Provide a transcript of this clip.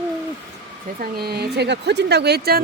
세상에 제가 커진다고 했잖아.